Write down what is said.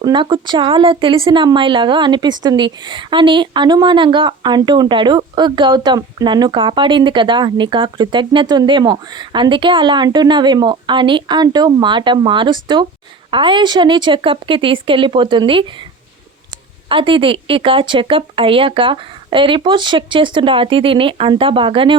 నాకు చాలా తెలిసిన అమ్మాయిలాగా అనిపిస్తుంది అని అనుమానంగా అంటూ ఉంటాడు గౌతమ్. నన్ను కాపాడింది కదా, నీకు ఆ కృతజ్ఞత ఉందేమో, అందుకే అలా అంటున్నావేమో అని అంటూ మాట మారుస్తూ ఆయేషని చెకప్కి తీసుకెళ్ళిపోతుంది అతిథి. ఇక చెకప్ అయ్యాక రిపోర్ట్స్ చెక్ చేస్తున్న అతిథిని అంతా బాగానే